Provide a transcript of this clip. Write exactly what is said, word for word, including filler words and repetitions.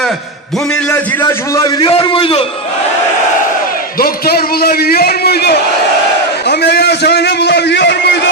Bu millet ilaç bulabiliyor muydu? Doktor bulabiliyor muydu? Ameliyathane bulabiliyor muydu?